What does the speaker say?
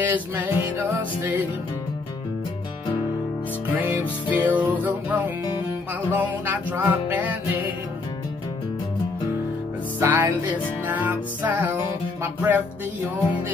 Is made of steel. Screams fill the room, alone I drop and kneel. Silence now the sound, my breath the only.